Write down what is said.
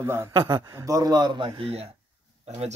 Udorlaridan kelgan.